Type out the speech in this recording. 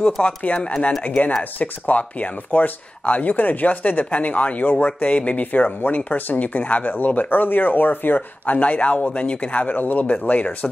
2 o'clock p.m. and then again at 6 o'clock p.m. Of course, you can adjust it depending on your workday. Maybe if you're a morning person, you can have it a little bit earlier, or if you're a night owl, then you can have it a little bit later. So